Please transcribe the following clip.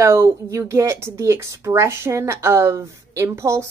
So you get the expression of impulse.